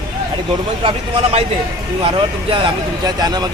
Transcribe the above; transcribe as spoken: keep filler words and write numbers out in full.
आणि घोडबंदर ट्रॅफिक तुम्हाला माहिती आहे, तुम्ही वारंवार तुमच्या आम्ही तुमच्या चॅनलमध्ये.